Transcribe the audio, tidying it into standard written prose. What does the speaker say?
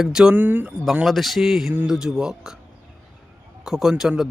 একজন বাংলাদেশি হিন্দু যুবক খোকনচন্দ্র।